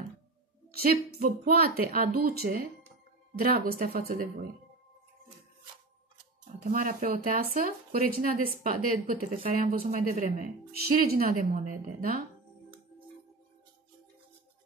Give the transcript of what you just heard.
Ce vă poate aduce dragostea față de voi? Uite, Marea Preoteasă cu regina de bâte pe care am văzut mai devreme și regina de monede, da?